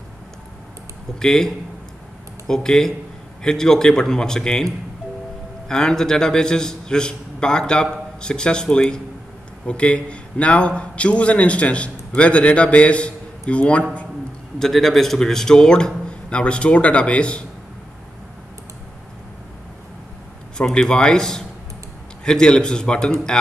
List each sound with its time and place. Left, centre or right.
1.2 s a man's voice: centre
5.7 s a man's voice: centre
14.6 s a man's voice: centre
20.5 s a man's voice: centre